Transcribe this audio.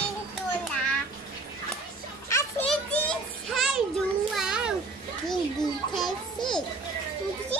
Tuna.